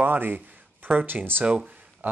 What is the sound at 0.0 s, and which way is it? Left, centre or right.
Speech, right.